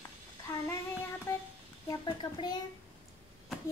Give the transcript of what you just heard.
खाना है यहाँ पर कपड़े हैं।